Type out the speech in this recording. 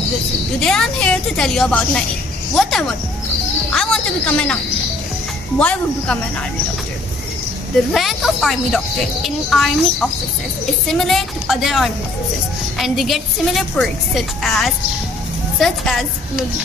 Today I'm here to tell you about my aim. What I want to become. I want to become an army doctor. Why would become an army doctor? The rank of army doctor in army officers is similar to other army officers, and they get similar perks such as.